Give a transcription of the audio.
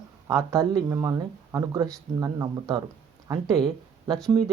ఆ తల్లి మిమ్మల్ని అనుగ్రహిస్తుందని నమ్ముతారు. అంటే లక్ష్మీదేవి.